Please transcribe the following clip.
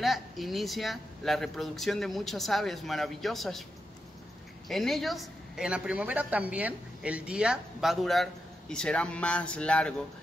Inicia la reproducción de muchas aves maravillosas. En ellos, en la primavera también, el día va a durar y será más largo.